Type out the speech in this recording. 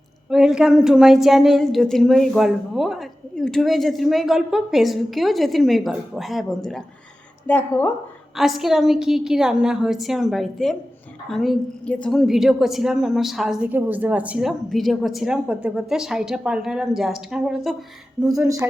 Welcome to my channel জ্যোতির্ময়ী গল্প। ইউটিউবে জ্যোতির্ময়ী গল্প, ফেসবুকেও জ্যোতির্ময়ী গল্প। হ্যাঁ বন্ধুরা, দেখো আজকের আমি কি কি রান্না হয়েছে আমার বাড়িতে। আমি তখন ভিডিও করছিলাম, আমার সাজ দেখে বুঝতে পারছিলাম, ভিডিও করছিলাম, করতে করতে শাড়িটা পাল্টালাম জাস্ট, কারণ বলো তো নতুন শাড়ি।